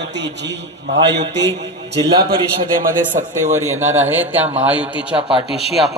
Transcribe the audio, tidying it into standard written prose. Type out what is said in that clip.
जी महायुती जिल्हा परिषदेमध्ये सत्तेवर येणार आहे, त्या महायुतीच्या पाठीशी आपण.